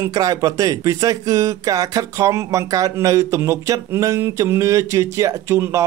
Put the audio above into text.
ក្រៅប្រទេស ពិសេសគឺការខិតខំបង្កើតនូវទំនុកចិត្តនិងជំនឿជឿជាក់ជូនដល់